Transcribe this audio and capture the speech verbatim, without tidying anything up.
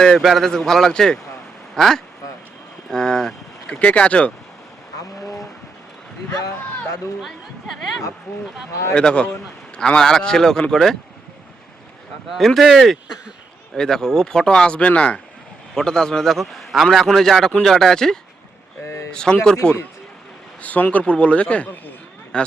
বেড়াতে খুব ভালো লাগছে? হ্যাঁ, আহ, কে কে আছো? আম্মু, দিদা, দাদু, আব্বু, ভাই। এই দেখো, আমার আর এক ছেলে ওখান করে ইন্তি। এই দেখো, ও ফটো আসবে না, ফটো তো আসবে না। দেখো, আমরা এখন এই জায়গাটা কোন জায়গাটায় আছি? শঙ্করপুর। শঙ্করপুর বললো যে কে? হ্যাঁ।